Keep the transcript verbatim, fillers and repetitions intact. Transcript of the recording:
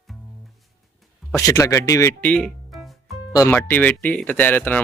First ఇట్లా గడ్డి పెట్టి, మట్టి పెట్టి ఇట్లా తయారవుతున్నారు.